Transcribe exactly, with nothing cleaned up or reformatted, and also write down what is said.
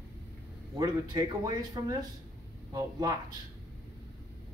What are the takeaways from this? Well, lots.